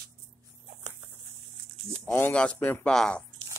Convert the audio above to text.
You only got to spend 5.